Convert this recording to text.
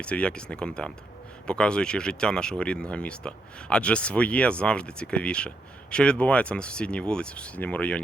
Якісний контент, показуючи життя нашого рідного міста. Адже своє завжди цікавіше. Що відбувається на сусідній вулиці, в сусідньому районі?